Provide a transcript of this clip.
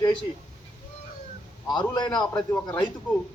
చేసి అర్హులైన ప్రతి ఒక్క రైతుకు.